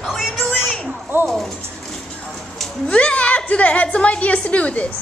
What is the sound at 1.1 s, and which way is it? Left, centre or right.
Speech, right.